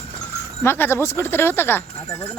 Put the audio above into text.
मकाचा भुसकुट तरी होतं का? आता बघ ना.